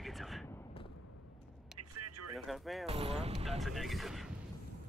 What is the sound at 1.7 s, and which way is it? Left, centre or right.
Vehicle, right.